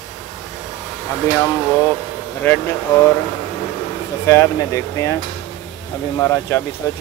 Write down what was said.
अभी हम वो रेड और सफ़ेद में देखते हैं। अभी हमारा चाबी स्विच।